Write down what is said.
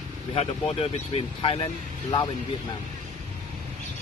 We have the border between Thailand, Laos, and Vietnam.